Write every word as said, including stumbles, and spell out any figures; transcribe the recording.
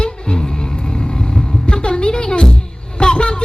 ทำตัวแบบนี้ได้ยังไง บอกความจริง